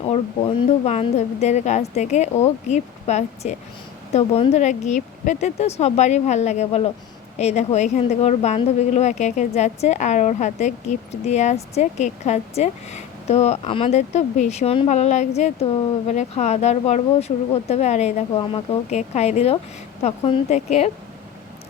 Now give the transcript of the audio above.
ওর বন্ধু বান্ধবদের কাছ থেকে ও গিফট পাচ্ছে। তো বন্ধুরা, গিফট পেতে তো সবারই ভাল লাগে বলো। এই দেখো, এখান থেকে ওর বান্ধবীগুলো একে একে যাচ্ছে আর ওর হাতে গিফট দিয়ে আসছে, কেক খাচ্ছে। তো আমাদের তো ভীষণ ভালো লাগছে। তো এবারে খাওয়া দাওয়ার পর্ব শুরু করতে হবে। আর এই দেখো, আমাকেও কেক খাইয়ে দিল। তখন থেকে।